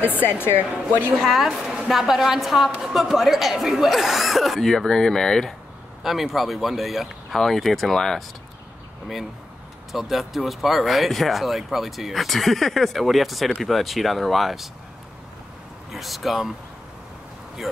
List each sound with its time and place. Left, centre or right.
0.0 s speech: left
1.1 s speech: centre
1.5 s a woman's voice: centre
6.0 s speech: centre
9.9 s speech: centre
15.9 s speech: centre